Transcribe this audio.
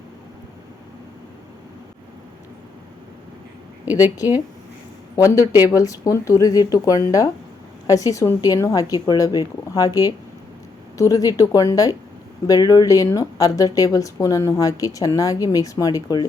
ಇದಕ್ಕೆ 1 table spoon ತುರಿದಿಟ್ಟುಕೊಂಡ ಹಸಿ ಶುಂಠಿಯನ್ನು ಹಾಕಿಕೊಳ್ಳಬೇಕು. ಹಾಗೆ ತುರಿದಿಟ್ಟುಕೊಂಡ ಬೆಳ್ಳುಳ್ಳಿಯನ್ನು ಅರ್ಧ ಟೇಬಲ್ ಸ್ಪೂನನ್ನು ಹಾಕಿ ಚೆನ್ನಾಗಿ ಮಿಕ್ಸ್ ಮಾಡಿಕೊಳ್ಳಿ.